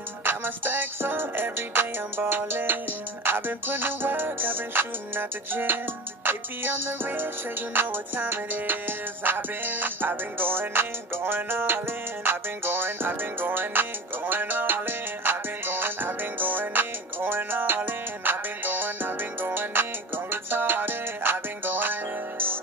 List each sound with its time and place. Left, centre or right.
0.2 s music: right